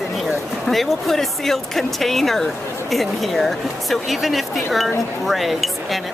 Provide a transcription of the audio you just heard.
In here. They will put a sealed container in here. So even if the urn breaks and it